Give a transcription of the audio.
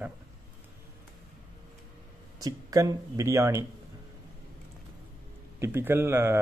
Chicken biryani typical.